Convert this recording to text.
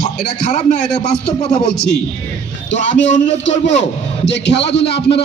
এটা খারাপ না, এটা বাস্তব কথা বলছি। তো আমি অনুরোধ করব যে খেলাধুলা আপনারা।